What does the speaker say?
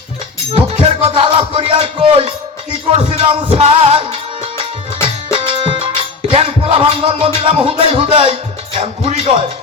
দুঃখের কথা আলাপ করি আর কই, কি করছিলাম ছাই, কেন পোলা ভান জন্ম দিলাম হুদাই হুদাই। এখন বুড়ি কয়।